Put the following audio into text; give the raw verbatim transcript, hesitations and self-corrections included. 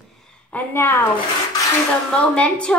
And now for the momento.